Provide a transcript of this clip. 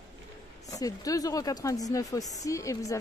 C'est 2,99 € aussi et vous avez